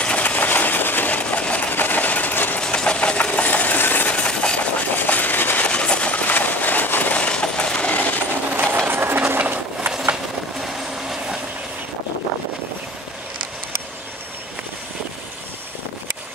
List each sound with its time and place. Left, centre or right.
0.0 s engine: left
2.6 s engine: centre; by 4.1 s left
4.1 s a sound: left
4.7 s train: left
5.7 s train: centre
8.6 s train: right
9.2 s sewing machine: right
10.6 s vehicle: centre